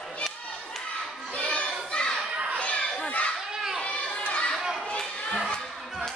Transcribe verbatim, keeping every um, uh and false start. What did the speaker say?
Come on.